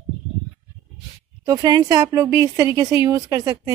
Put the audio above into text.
तो फ्रेंड्स, आप लोग भी इस तरीके से यूज़ कर सकते हैं।